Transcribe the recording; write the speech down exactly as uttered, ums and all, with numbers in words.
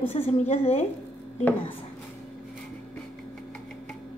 Puse semillas de linaza.